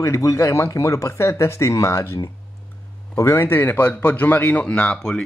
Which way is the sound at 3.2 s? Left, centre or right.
Left.